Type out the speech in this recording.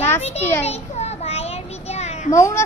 Last year. ভাইয়ের video. মৌন।